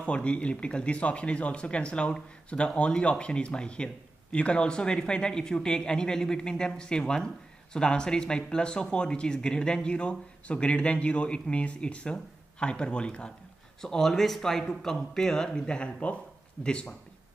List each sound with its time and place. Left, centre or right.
0.0 s speech: left